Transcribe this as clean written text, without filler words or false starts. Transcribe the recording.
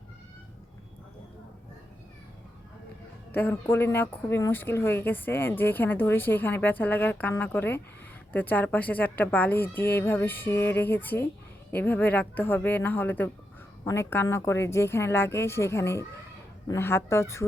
তো এখন কোলে নেওয়া খুবই মুশকিল হয়ে গেছে, যেখানে ধরি সেইখানে ব্যথা লাগে আর কান্না করে। তো চারপাশে চারটা বালিশ দিয়ে এইভাবে শুয়ে রেখেছি, এভাবে রাখতে হবে, না হলে তো অনেক কান্না করে, যেখানে লাগে সেখানেই মানে হাতটাও।